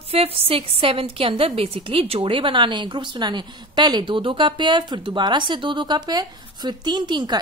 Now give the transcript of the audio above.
Fifth, six, seventh के अंदर basically जोड़े बनाने हैं, ग्रुप्स बनाने हैं। पहले दो दो का पेयर, फिर दोबारा से दो दो का पेयर, फिर तीन तीन का।